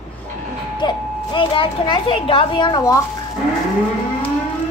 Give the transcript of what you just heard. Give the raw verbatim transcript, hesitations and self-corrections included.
Get, hey, Dad, can I take Dobby on a walk?